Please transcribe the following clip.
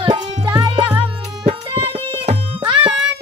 जाए हम तेरी।